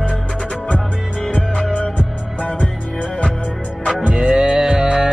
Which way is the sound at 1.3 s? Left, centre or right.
Left.